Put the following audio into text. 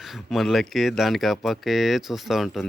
మన లక్కీ దానికి ఆ పక్కే చూస్తూ ఉంటుంది.